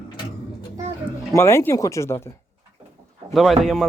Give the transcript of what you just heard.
Маленьким хочеш дати? Давай даємо.